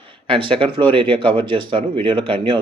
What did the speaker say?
And second floor area cover చేస్తాను. వీడియోలో continue.